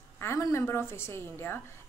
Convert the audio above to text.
I am a member of SAE India.